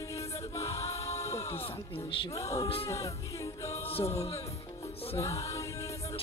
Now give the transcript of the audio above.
God is something we should also so.